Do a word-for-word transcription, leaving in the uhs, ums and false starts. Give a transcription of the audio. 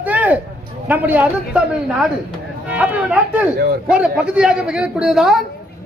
நம்முடைய அருந்தமிழ் நாடு. அப்படி ஒரு நாட்டில் ஒரு பகுதியாக திகழக்கூடியதான்.